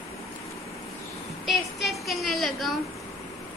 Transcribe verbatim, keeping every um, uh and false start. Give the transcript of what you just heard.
Test check करने लगा हूँ।